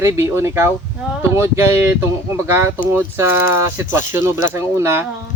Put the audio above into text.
Ribion ikaw. Oo. Tungod kay kumbaga tungod sa sitwasyon mo bala sang una. Oo.